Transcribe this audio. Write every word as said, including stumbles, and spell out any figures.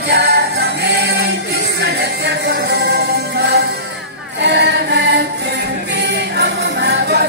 Jártam én kismenet koromba, elmentünk mi a mamával.